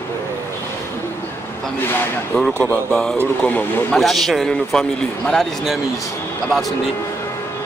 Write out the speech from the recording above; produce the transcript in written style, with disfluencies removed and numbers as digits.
Family background. Orúkọ bàbá, orúkọ màmá, position yẹn nínú family. My daddy's name is Babatunde.